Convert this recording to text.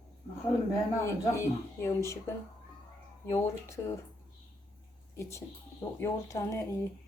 Bakalım beğeni alacak mı? 이 음식은 요구르트 için 요구르트 안에 이.